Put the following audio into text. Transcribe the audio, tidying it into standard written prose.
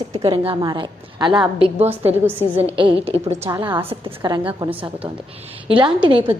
ఆసక్తికరంగా మారాయి. అలా big boss Telugu season 8 ఇప్పుడు చాలా ఆసక్తికరంగా కొనసాగుతోంది. ఇలాంటి నేపథ్యంలో.